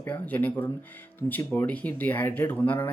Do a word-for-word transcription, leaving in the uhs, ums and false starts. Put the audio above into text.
प्या, जेणेकरून तुमची बॉडी ही डिहायड्रेट होणार नाही.